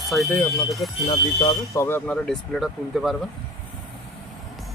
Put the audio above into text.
সাইডে আপনাদেরকে থিনার দিতে হবে, তবে আপনারা ডিসপ্লেটা তুলতে পারবেন।